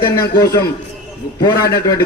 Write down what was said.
చైతన్యం కోసం పోరాడినటువంటి.